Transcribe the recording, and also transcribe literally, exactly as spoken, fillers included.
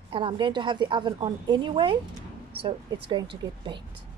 And I'm going to have the oven on anyway, so it's going to get baked.